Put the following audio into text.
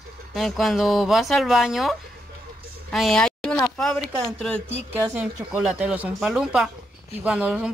Cuando vas al baño, hay una fábrica dentro de ti que hacen chocolate los Oompa Loompa. Y cuando los